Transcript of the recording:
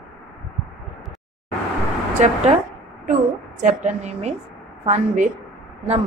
Chapter 2, chapter name is Fun with Numbers.